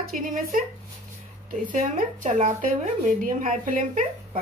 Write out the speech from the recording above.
चीनी में से। तो इसे हमें चलाते हुए medium high flame पे।